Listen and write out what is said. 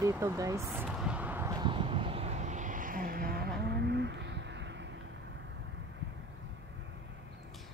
Dito guys. Ayan.